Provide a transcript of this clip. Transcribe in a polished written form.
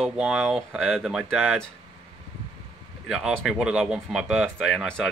A while, then my dad asked me what did I want for my birthday, and I said I